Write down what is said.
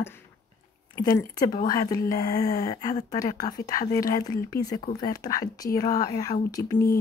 إذا تبعوا هذا الطريقة في تحضير هذا البيتزا couverte، راح تجي رائعة وتجي بنينه.